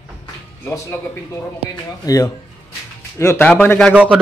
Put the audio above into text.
Luwas na ang pintura mo kaini, ha? Iyo. Iyo, ta habang nagagawa ko.